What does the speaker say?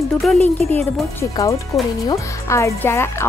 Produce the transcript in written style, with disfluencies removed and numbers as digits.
দুটো লিঙ্কই দিয়ে দেবো, চেক আউট করে নিও। আর যারা